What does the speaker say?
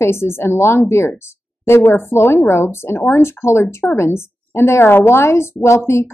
faces and long beards. They wear flowing robes and orange-colored turbans, and they are a wise, wealthy,